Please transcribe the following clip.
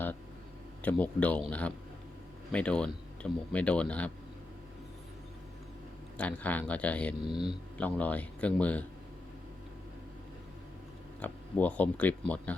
จมูกโด่งนะครับ ไม่โดนจมูกไม่โดนนะครับ ด้านข้างก็จะเห็นร่องรอยเครื่องมือ ครับบัวคมกริบหมดนะ